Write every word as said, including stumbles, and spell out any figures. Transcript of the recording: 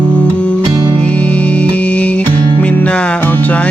งี้ไม่น่าเอาใจ